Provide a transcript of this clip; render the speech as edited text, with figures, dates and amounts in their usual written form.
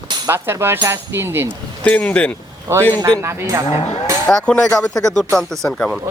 বাচ্চার বয়স আজ 3 দিন। 3 দিন। 3 দিন। এখন এই গাভী থেকে দুধ টানতেছেন কেমন?